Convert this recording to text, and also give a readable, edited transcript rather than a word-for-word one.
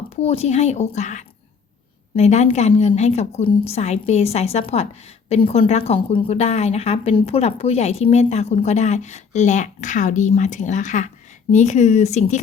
ผู้ที่ให้โอกาส ในด้านการเงินให้กับคุณสายเปย์สาย support เป็นคนรักของคุณก็ได้นะคะ เป็นผู้หลักผู้ใหญ่ที่เมตตาคุณก็ได้ และข่าวดีมาถึงแล้วค่ะ นี่คือสิ่งที่